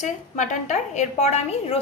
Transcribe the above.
মাটনটার। এরপর আমি